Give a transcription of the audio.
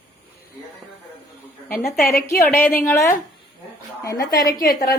എന്നെ തിരക്കിയോടെ നിങ്ങള്? എന്നെ തിരക്കിയോ ഇത്ര?